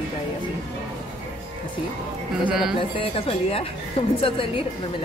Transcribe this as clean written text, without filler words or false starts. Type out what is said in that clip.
Ahí así. Así. Entonces la aplasté de casualidad, comenzó a salir mermelada.